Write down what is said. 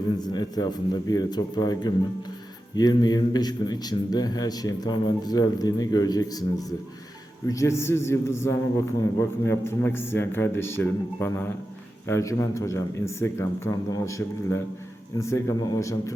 Evinizin etrafında bir yere toprağa gömün. 20-25 gün içinde her şeyin tamamen düzeldiğini göreceksinizdir. Ücretsiz yıldızname bakımı yaptırmak isteyen kardeşlerim bana Ercüment Hocam Instagram kanalından ulaşabilirler. Instagram'dan ulaşan tüm